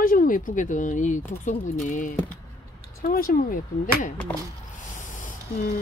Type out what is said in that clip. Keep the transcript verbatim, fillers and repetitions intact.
심으면 예쁘거든. 이 독성분이 창을 심으면 예쁜데. 음. 음.